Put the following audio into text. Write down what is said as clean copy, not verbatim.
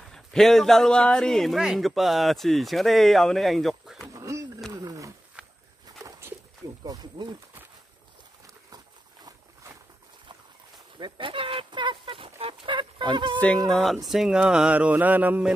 Peldalwari minggipachi chingade aune angjok. An·senga, an·senga, rona namen.